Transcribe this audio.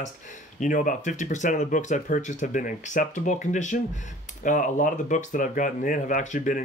You know, about 50% of the books I purchased have been in acceptable condition. A lot of the books that I've gotten in have actually been in